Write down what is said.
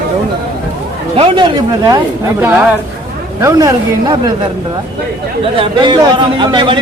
டவுனா இருக்கு பிரதர், டவுனா இருக்கு. என்ன பிரதர்ன்றா?